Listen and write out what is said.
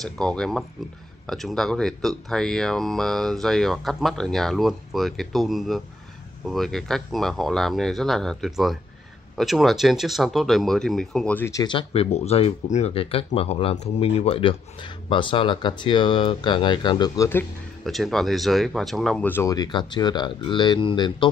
Sẽ có cái mắt, chúng ta có thể tự thay dây và cắt mắt ở nhà luôn với cái tool, với cái cách mà họ làm này rất là tuyệt vời. Nói chung là trên chiếc Santos đời mới thì mình không có gì chê trách về bộ dây cũng như là cái cách mà họ làm thông minh như vậy được. Bảo sao là Cartier càng ngày càng được ưa thích ở trên toàn thế giới, và trong năm vừa rồi thì Cartier đã lên đến top.